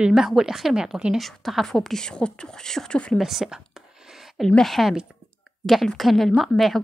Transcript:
الماء هو الأخير ما يعطوليناش، تعرفوا بلي surtout في المساء الماء حامي كاع، لو كان الماء ما.